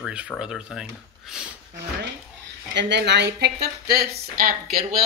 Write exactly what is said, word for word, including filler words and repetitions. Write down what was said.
For other things. All right. And then I picked up this at Goodwill.